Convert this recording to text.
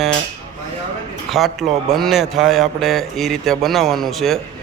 ખાટલો બંને થાય આપણે એ રીતે બનાવવાનું છે.